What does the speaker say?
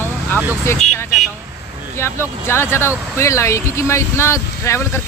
आप लोग से एक कहना चाहता हूँ कि आप लोग ज़्यादा से ज़्यादा पेड़ लगाइए, क्योंकि मैं इतना ट्रैवल करके।